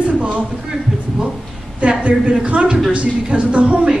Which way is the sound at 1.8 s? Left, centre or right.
Right.